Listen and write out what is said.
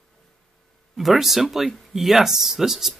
Very simply, yes, this is